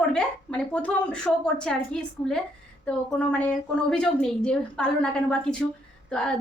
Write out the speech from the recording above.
করবে, মানে প্রথম শো করছে আর কি স্কুলে, তো কোনো অভিযোগ নেই যে পারলো না কেন বা কিছু। তো।